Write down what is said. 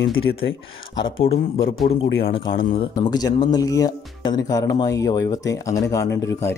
ഇന്ദ്രിയത്തെ അറപ്പോടും വെറുപ്പോടും കൂടിയാണ് കാണുന്നത്. നമുക്ക് ജന്മം നൽകിയ അതിന് കാരണമായ ഈ അവയവത്തെ അങ്ങനെ കാണേണ്ട ഒരു കാര്യം.